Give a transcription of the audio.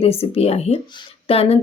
Recipe आहे. त्यानंतर.